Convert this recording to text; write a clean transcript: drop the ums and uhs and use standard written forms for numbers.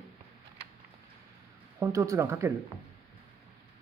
本庁津願かける。